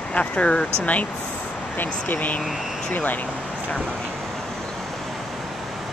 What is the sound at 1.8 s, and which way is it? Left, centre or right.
Speech, left.